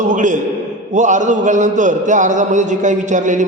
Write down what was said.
उघडेल व अर्ज उघडल्यानंतर त्या अर्जामध्ये जी काही विचारलेली.